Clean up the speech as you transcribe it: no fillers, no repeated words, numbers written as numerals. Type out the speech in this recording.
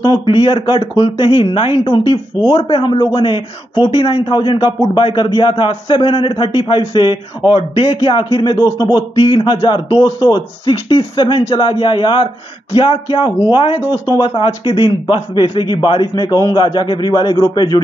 Clear cut खुलते ही 924 पे हम लोगों ने 49,000 का पुट बाय कर दिया था 735 से, और डे के आखिर में दोस्तों वो 3267 चला गया यार। क्या क्या हुआ है दोस्तों बस आज के दिन, बस वैसे की बारिश में कहूंगा जाके फ्री वाले ग्रुप पे जुड़।